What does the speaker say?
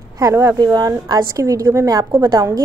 Hello everyone, आज की video में मैं आपको बताऊंगी।